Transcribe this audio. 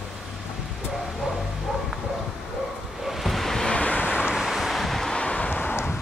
(no speech)